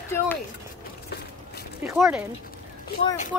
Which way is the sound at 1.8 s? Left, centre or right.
Centre.